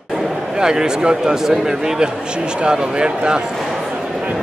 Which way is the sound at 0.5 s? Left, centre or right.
Centre.